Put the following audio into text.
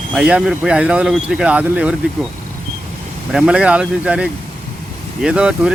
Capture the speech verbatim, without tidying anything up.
అయ్యా, మీరు పోయి హైదరాబాద్లో కూర్చుని ఇక్కడ ఆదోనిలో ఎవరు దిక్కు? మరి ఎమ్మెల్యే గారు ఆలోచించాలి. ఏదో టూరిస్ట్.